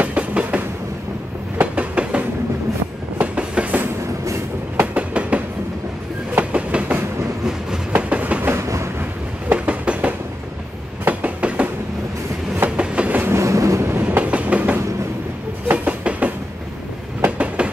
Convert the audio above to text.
(no speech)